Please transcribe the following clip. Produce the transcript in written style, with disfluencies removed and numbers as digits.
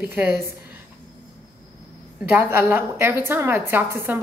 Because that's a lot. Every time I talk to somebody.